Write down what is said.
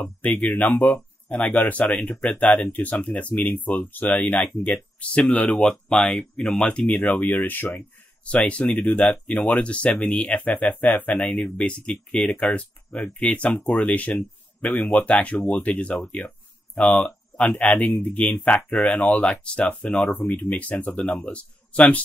bigger number, and I got to start to interpret that into something that's meaningful so that, you know, I can get similar to what my, you know, multimeter over here is showing. So I still need to do that. You know, what is the 7E FFFF? And I need to basically create some correlation between what the actual voltage is out here, and adding the gain factor and all that stuff in order for me to make sense of the numbers. So I'm